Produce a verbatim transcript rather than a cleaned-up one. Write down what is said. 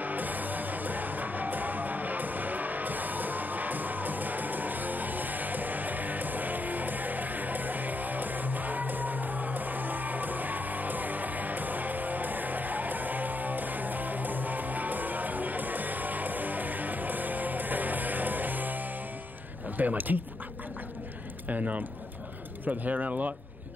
I bare my teeth and um, throw the hair around a lot.